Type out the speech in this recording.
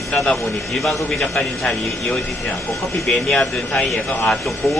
비싸다 보니 일반 소비자까지는 잘 이어지지 않고 커피 매니아들 사이에서 좀 고급.